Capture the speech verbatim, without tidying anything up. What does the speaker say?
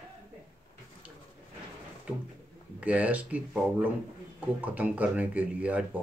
तो गैस की प्रॉब्लम को ख़त्म करने के लिए आज।